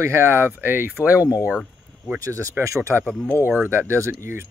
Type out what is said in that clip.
We have a flail mower, which is a special type of mower that doesn't use